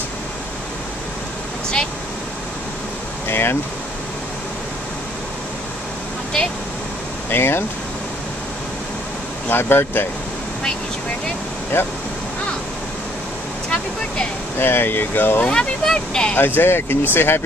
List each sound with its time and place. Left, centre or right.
3.3 s speech: left
7.2 s speech: left
9.5 s speech: left
11.7 s speech: left
14.6 s speech: left
15.4 s speech: left
16.3 s speech: left